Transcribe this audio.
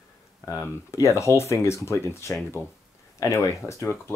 But yeah, the whole thing is completely interchangeable. Anyway, let's do a couple